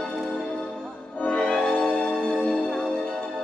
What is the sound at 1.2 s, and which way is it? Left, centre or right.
Music, left.